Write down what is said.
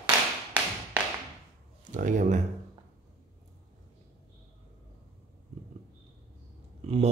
Đó anh em này.